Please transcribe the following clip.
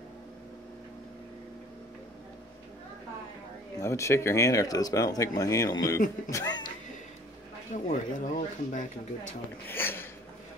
I would shake your hand after this, but I don't think my hand will move. Don't worry, that'll all come back in good time.